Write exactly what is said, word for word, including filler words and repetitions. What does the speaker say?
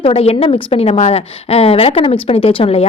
எண்ணெய் மிக்ஸ் பண்ணி நம்ம விளக்கெண்ணெய் மிக்ஸ் பண்ணி தேய்ச்சோம் இல்லையா?